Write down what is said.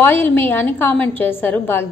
Spoil మీ అని comment చేశారు భాగ్య.